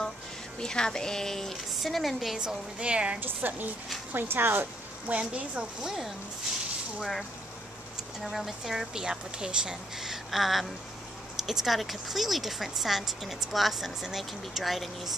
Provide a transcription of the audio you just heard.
We have a cinnamon basil over there. And just let me point out, when basil blooms for an aromatherapy application, it's got a completely different scent in its blossoms, and they can be dried and used.